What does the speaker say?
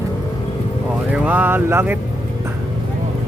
Oh, yung langit.